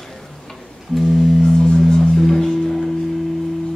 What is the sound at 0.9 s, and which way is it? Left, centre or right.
Music, centre.